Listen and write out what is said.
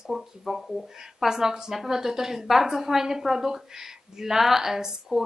Skórki wokół paznokci. Na pewno to też jest bardzo fajny produkt dla skóry.